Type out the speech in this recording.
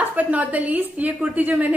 Last but not the least, ये कुर्ती जो मैंने